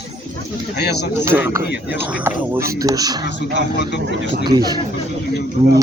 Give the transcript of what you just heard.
Так, а ось теж такий.